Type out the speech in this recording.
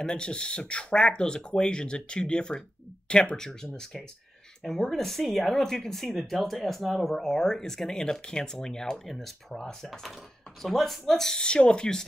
And then just subtract those equations at two different temperatures in this case. And we're going to see, I don't know if you can see, the delta S naught over R is going to end up canceling out in this process. So let's show a few steps.